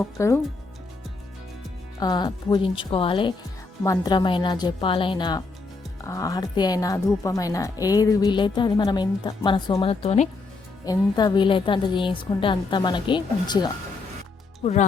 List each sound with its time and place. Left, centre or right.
0.0 s speech: centre
2.0 s speech: centre